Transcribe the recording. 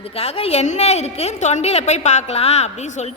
இதுக்காக என்ன இருக்குன்னு தொண்டியில் போய் பார்க்கலாம் அப்படின்னு சொல்லிட்டு.